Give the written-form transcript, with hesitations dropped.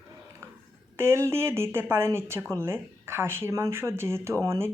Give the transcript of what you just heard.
তেল দিয়ে দিতে পারেন ইচ্ছে করলে। খাসির মাংস যেহেতু অনেক।